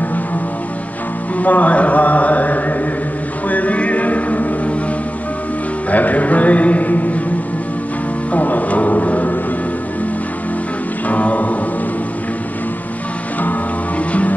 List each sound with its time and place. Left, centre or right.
1.4 s a sound: left
3.4 s music: left
5.9 s speech: left
8.3 s speech: left
11.1 s music: left
13.4 s music: left